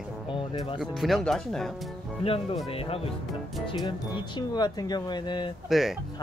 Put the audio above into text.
네, 맞습니다. 분양도 하시나요? 분양도 네, 하고 있습니다. 지금 이 친구 같은 경우에는 네.